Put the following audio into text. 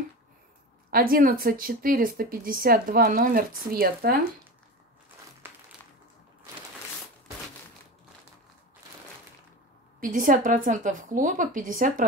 11452 номер цвета. 50% хлопок, 50%